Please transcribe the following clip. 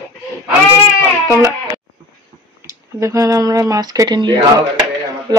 তোমরা দেখো, আমরা মাছ কেটে নিয়ে।